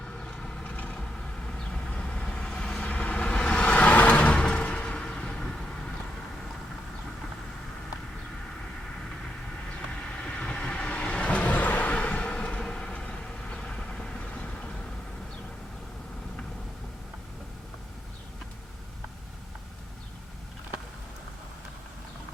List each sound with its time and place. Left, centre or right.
0.3 s vehicle: centre
2.7 s a sound: left
10.1 s vehicle: left